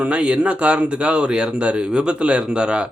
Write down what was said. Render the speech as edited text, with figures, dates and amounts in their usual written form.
என்ன காரணத்துக்காக அவர் இறந்தார்? விபத்தில் இறந்தாரா?